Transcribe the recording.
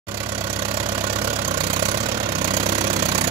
(no speech)